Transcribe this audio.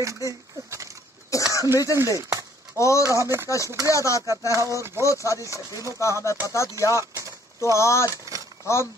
Meeting ली और हम इनका शुक्रिया अदा करते हैं और बहुत सारी स्कीमों का हमें पता दिया। तो आज हम।